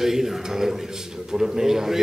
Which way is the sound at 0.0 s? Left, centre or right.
Centre.